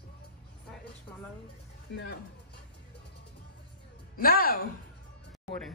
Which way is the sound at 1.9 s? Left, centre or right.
Left.